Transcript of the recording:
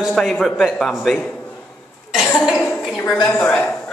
Favourite bit, Bambi? Can you remember it?